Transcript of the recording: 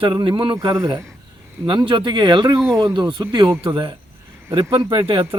ನಿಮ್ಮನ್ನು ಕರೆದ್ರೆ ನನ್ನ ಜೊತೆಗೆ ಎಲ್ರಿಗೂ ಒಂದು ಸುದ್ದಿ ಹೋಗ್ತದೆ. ರಿಪ್ಪನ್ಪೇಟೆ ಹತ್ರ.